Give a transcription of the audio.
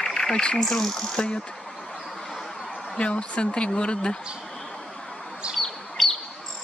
Очень громко поет. Прямо в центре города.